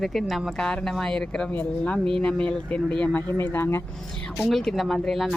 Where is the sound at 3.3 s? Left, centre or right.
Left.